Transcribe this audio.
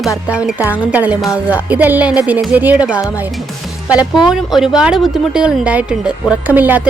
ഭർത്താവിന് താങ്ങും തണലുമാകുക, ഇതെല്ലാം എന്റെ ദിനചര്യയുടെ ഭാഗമായിരുന്നു. പലപ്പോഴും ഒരുപാട് ബുദ്ധിമുട്ടുകൾ ഉണ്ടായിട്ടുണ്ട്. ഉറക്കമില്ലാത്ത